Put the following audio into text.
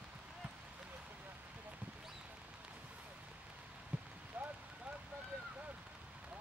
Kom igjen, kom igjen. Kom. Kom, kom, kom igjen, kom.